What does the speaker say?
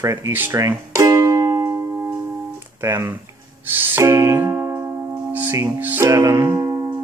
Fret E string, then C, C7,